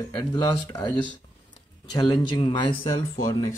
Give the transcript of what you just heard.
At the last, I just challenging myself for next.